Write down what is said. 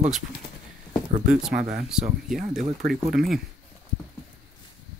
Looks, or boots, my bad. So yeah, they look pretty cool to me.